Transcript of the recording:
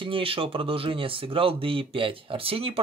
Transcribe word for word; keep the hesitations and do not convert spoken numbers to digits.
Сильнейшего продолжения сыграл дэ е пять. Арсений.